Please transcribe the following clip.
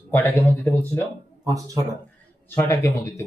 কয়টা কেমো দিতে বলছিল? 5-6টা। 6টা কেমো দিতে।